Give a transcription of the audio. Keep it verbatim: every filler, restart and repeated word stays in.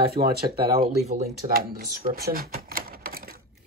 If you want to check that out, I'll leave a link to that in the description.